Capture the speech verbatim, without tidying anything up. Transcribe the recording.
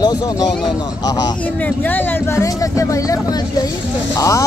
No, no, no. Ajá. Y, y me vio el Alvarenga que bailé con el viejito. Ah.